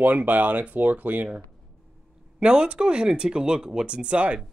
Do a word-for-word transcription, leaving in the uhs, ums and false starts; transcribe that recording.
One Bionic Floor Cleaner. Now let's go ahead and take a look at what's inside.